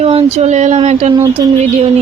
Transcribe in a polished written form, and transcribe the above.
চলে এলাম একটা নতুন ভিডিও নিয়ে।